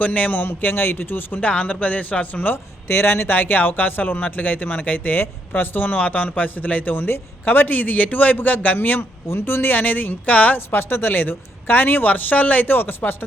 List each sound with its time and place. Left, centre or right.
0.0 s speech: left
1.4 s speech: left
2.9 s speech: left
9.3 s speech: left
10.7 s speech: left